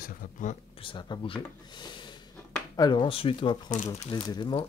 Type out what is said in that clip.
Ça va pas bouger. Alors ensuite, on va prendre donc les éléments.